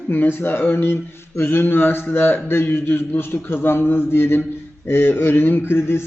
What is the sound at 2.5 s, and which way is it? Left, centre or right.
A man's voice, left.